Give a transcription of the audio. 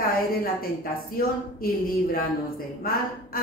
Caer en la tentación y líbranos del mal.